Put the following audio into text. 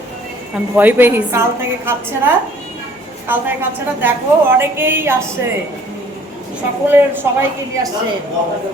আমি ভয় পেয়ে গেছি। কাল থেকে খাচ্ছে না, কাল থেকে খাচ্ছে না। দেখো অনেকেই আসছে, সকলের সবাইকে নিয়ে আসছে।